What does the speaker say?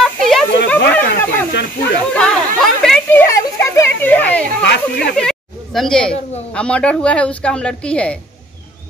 हम बेटी है, उसका बेटी है, समझे। हम मर्डर हुआ है उसका, हम लड़की है।